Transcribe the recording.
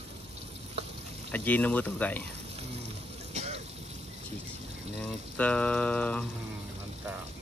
Aji nombor tu guys. Itu. Mantap.